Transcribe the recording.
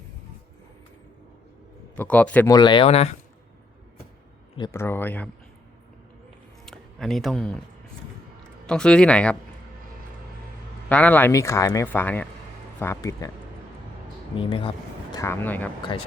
ประกอบเสร็จหมดแล้วนะ เรียบร้อยครับ อันนี้ต้องซื้อที่ไหนครับ ร้านอะไรมีขายไหมฝาเนี่ย ฝาปิดเนี่ย มีไหมครับ ถามหน่อยครับใคร